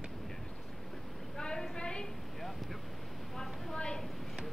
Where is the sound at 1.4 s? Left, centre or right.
Centre.